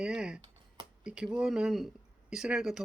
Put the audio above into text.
이 기브온은 이스라엘과.